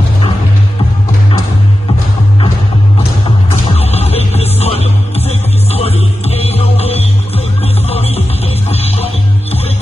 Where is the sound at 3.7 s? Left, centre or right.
Centre.